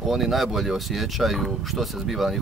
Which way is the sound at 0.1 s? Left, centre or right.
Centre.